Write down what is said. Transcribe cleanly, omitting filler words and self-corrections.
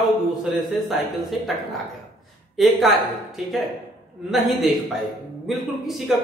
वो दूसरे से साइकिल से टकरा गया एकाएक, ठीक है, नहीं देख पाए बिल्कुल, किसी का।